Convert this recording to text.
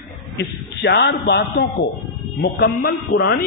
इस चार बातों को मुकम्मल कुरानी।